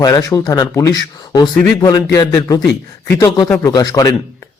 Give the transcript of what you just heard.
খয়রাশোল থানার পুলিশ ও সিভিক ভলেন্টিয়ারদের প্রতি কৃতজ্ঞতা প্রকাশ করেন।